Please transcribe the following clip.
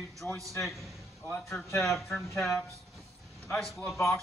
Joystick, electro tab, trim tabs. Nice glove box.